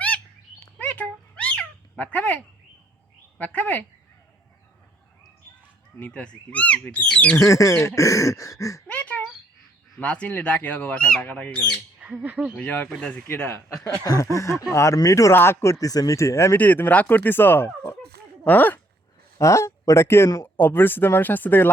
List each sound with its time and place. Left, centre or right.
0.8 s cat: centre
3.3 s speech: centre
6.0 s speech: centre
7.3 s speech: left
8.9 s a sound: centre
10.0 s speech: centre
11.9 s speech: centre
12.5 s speech: centre
13.2 s speech: left
14.0 s speech: left
15.3 s speech: left
16.6 s speech: left
19.4 s speech: left